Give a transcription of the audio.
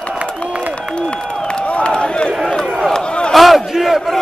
Alger.